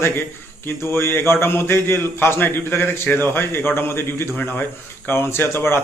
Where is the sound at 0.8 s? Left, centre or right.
Left.